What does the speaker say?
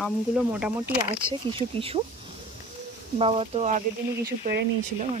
আমগুলো মোটামুটি আছে কিছু কিছু, বাবা তো আগের দিনই কিছু পেড়ে নিয়েছিল।